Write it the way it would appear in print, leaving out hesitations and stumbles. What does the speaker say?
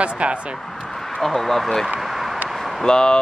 Trespasser. Oh, lovely. Love.